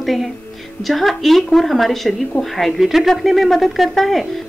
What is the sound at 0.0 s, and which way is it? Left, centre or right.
A woman's voice, centre.